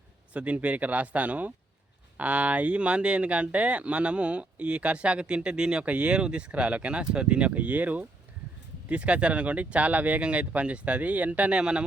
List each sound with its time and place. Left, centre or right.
0.3 s speech: centre